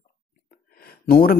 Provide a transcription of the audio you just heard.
100.